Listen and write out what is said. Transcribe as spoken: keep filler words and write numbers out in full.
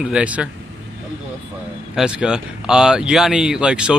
Today, sir? I'm doing fine. That's good. Uh, you got any like social?